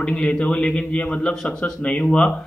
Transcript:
लेते हुए, लेकिन ये मतलब सक्सेस नहीं हुआ।